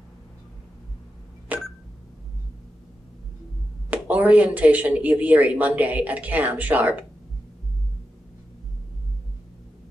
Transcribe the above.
Orientation every Monday at Cam Sharp.